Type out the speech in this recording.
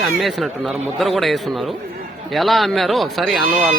అమ్మేసినట్టున్నారు, ముద్ర కూడా వేస్తున్నారు. ఎలా అమ్మారో ఒకసారి అన్న వాళ్ళ.